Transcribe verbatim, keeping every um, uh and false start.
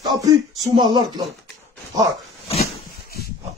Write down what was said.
Tapis سوما الأرض الأرض هاك.